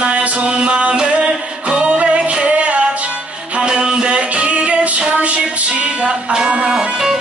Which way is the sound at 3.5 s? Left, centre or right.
Right.